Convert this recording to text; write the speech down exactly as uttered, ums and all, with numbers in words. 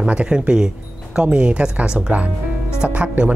มาจะครึ่งปีก็มีเทศกาลสงกรานต์สักพักเดี๋ยวมัน